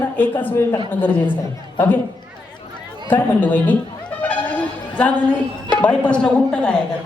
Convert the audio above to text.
एकाच वेळी टाकणं गरजेचं आहे. ओके, काय म्हणले वहिनी? जागा नाही, बायपासला उलटा काय का?